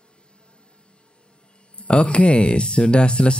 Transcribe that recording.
Oke, sudah selesai.